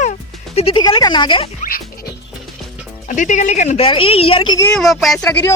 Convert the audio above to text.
তুই দিতে গেলি কেন আগে? দিতে গেলি কেন? দেখ, এই ইয়ার কি কি প্যাঁচড়া গিরি।